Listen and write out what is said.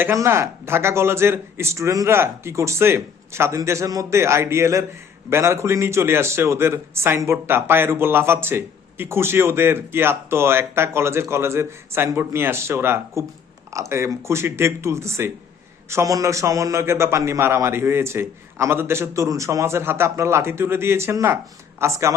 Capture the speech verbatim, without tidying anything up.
দেখেন না ঢাকা কলেজের স্টুডেন্টরা কি করছে, স্বাধীন দেশের মধ্যে আইডিএল এর ব্যানার খুলে নিয়ে চলে আসছে, ওদের সাইনবোর্ডটা পায়ের উপর লাফাচ্ছে, কি খুশি ওদের, কি আত্ম, একটা কলেজের কলেজের সাইনবোর্ড নিয়ে আসছে ওরা, খুব খুশির ঢেক তুলতেছে। সমন্বয়ক সমন্বয়কের ব্যাপার নিয়ে মারামারি হয়েছে। আমাদের দেশের তরুণ সমাজের হাতে আপনারা লাঠি তুলে দিয়েছেন না আজকে।